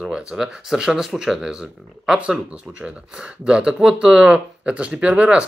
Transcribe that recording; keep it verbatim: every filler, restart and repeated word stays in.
Взрывается, да? Совершенно случайно, абсолютно случайно. Да, так вот, это ж не первый раз.